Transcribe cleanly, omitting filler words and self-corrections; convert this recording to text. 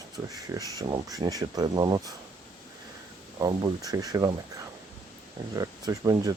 Coś jeszcze nam przyniesie ta jedna noc. Albo jutrzejszy ranek. Także jak coś będzie,